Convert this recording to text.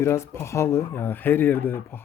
Biraz pahalı. Yani her yerde pahalı.